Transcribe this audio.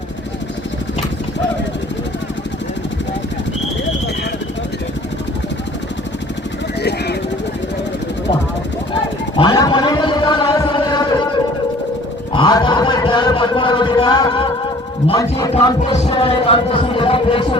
అలా 12వ జత నాగసాగర్ గారు. ఆ తదుపరి 13వ జత మంచి కాంపిటీషన్ అనే కాంపిటీషన్ జత ప్రేక్షకులు.